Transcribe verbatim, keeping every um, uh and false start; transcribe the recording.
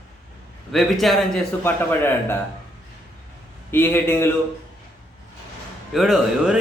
వ్యభిచారం చేస్తూ పట్టబడ్డాడంట. ఈ హెడ్డింగ్లు ఎవడు ఎవరు?